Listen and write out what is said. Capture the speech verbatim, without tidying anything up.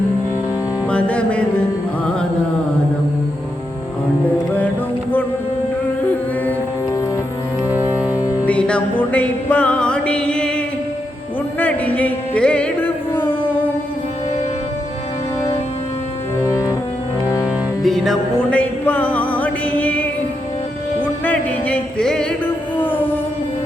மதமெது ஆனாலும் ஆண்டவனும் ஒன்று. தினம் உன்னை பாடியே உன்னடியை தேடுவோம். தினம் உன்னை பாடியே உன்னடியை தேடுவோம்.